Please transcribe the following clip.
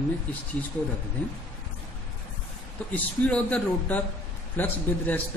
में इस चीज को रख दें तो speed of the rotor flux with respect।